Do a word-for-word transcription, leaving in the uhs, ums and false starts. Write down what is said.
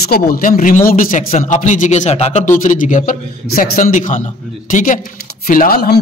इसको बोलते हैं हम रिमूव्ड सेक्शन, अपनी जगह से हटाकर दूसरी जगह पर सेक्शन दिखाना, ठीक है। फिलहाल हम।